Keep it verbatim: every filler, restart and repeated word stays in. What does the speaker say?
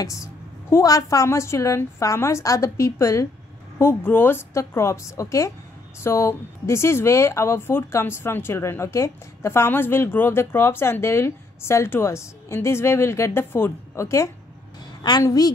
Next, who are farmers, children? Farmers are the people who grows the crops. Okay, so this is where our food comes from, children. Okay, the farmers will grow the crops and they will sell to us. In this way we'll get the food. Okay, and we